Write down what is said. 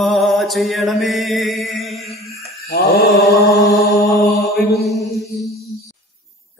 ചെയ്യണമേ. ആമേൻ.